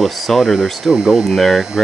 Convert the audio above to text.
Of solder, there's still gold in there.